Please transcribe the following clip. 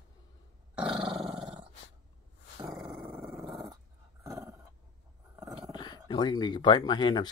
Now what are you going to do? You bite my hand, I'm